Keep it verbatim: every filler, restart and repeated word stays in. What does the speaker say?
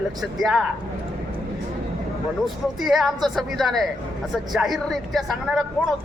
लक्ष द्या. मनुस्मृती हे आमचं संविधान आहे असं जाहीररित्या सांगणारा कोण होतं?